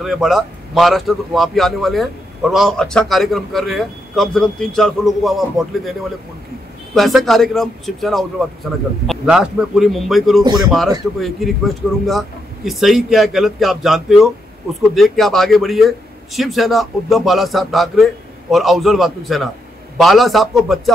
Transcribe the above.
रहे हैं बड़ा महाराष्ट्र तो वहाँ भी आने वाले हैं और वहाँ अच्छा कार्यक्रम कर रहे हैं। कम से कम 300-400 लोगों को वहाँ बोतलें देने वाले खून की। तो ऐसा कार्यक्रम शिवसेना अवजड वाहतूक सेना करती है। लास्ट में पूरी मुंबई को, पूरे महाराष्ट्र को एक ही रिक्वेस्ट करूंगा कि सही क्या है गलत क्या आप जानते हो, उसको देख के आप आगे बढ़िए। शिवसेना उद्धव बाला साहब ठाकरे और अवजड वाहतूक सेना, बाला साहब को बच्चा।